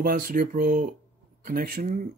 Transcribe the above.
MobileStudio Pro connection.